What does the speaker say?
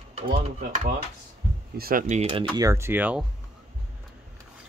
Along with that box, he sent me an ERTL.